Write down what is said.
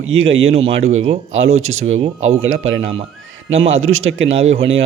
ಈಗ ಏನು ಮಾಡುವೆವೋ, ಆಲೋಚಿಸುವೆವೋ ಅವುಗಳ ಪರಿಣಾಮ. ನಮ್ಮ ಅದೃಷ್ಟಕ್ಕೆ ನಾವೇ ಹೊಣೆಯ.